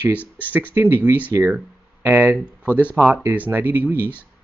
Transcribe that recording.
Is 16 degrees here, and for this part it is 90 degrees.